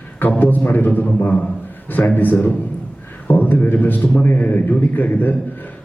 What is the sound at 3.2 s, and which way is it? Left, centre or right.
A man's voice, left.